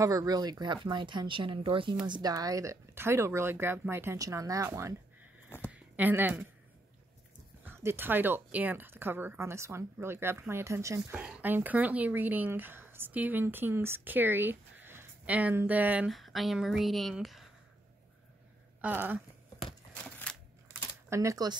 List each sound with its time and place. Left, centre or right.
0.0 s speech: right
0.8 s speech: right
2.0 s a woman's voice: right
2.3 s speech: right
4.2 s speech: right
5.7 s a sound: right
7.6 s a woman's voice: right
11.4 s a woman's voice: right
15.2 s a woman's voice: centre
16.1 s speech: centre
18.8 s speech: right
20.3 s a sound: centre
21.1 s speech: right